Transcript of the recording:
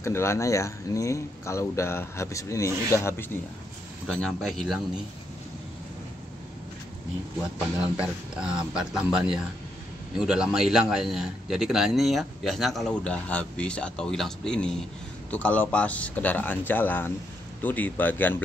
Kendalanya ya, ini kalau udah habis seperti ini, udah habis nih ya, udah nyampe hilang nih. Ini buat bantalan per tambahan ya. Ini udah lama hilang kayaknya. Jadi kendalanya ini ya, biasanya kalau udah habis atau hilang seperti ini, tuh kalau pas kendaraan jalan tuh di bagian